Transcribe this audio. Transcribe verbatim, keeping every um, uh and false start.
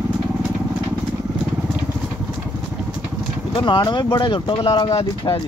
ये तो नान में बड़े झोटों के लारा गया दिखा है जी।